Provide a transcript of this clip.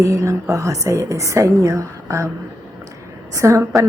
Lang po ako sa inyo. Sa